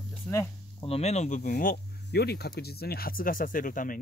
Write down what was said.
ですね。この芽の部分をより確実に発芽させるために。